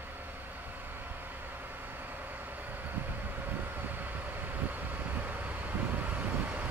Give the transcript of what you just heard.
(no speech)